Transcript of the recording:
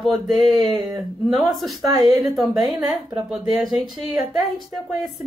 Poder não assustar ele também, né? Para poder até a gente ter o conhecimento.